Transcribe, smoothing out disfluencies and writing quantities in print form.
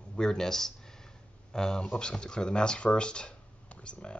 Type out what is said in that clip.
weirdness. Oops, I have to clear the mask first. Where's the mask?